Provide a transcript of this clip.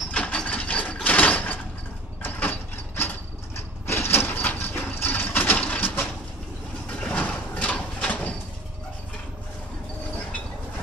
(no speech)